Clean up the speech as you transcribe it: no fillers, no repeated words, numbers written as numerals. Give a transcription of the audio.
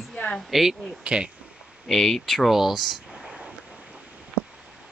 Yeah. 8? Okay. 8 trolls.